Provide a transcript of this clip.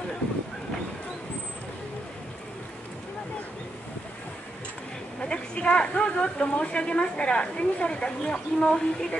私がどうぞと申し上げましたら、手にされた紐を引いていた